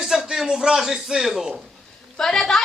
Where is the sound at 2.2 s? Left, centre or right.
Centre.